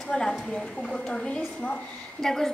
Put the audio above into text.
Latvije. Ugotovili smo, da.